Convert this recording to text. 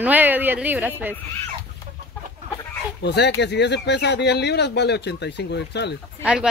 9 o 10 libras, pues. O sea que si ese pesa 10 libras, vale 85 quetzales. Algo.